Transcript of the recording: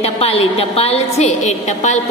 ટપાલી, ટપાલ છે એ ટપાલ.